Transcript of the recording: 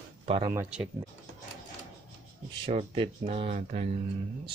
Para ma-check. Shorted na tan.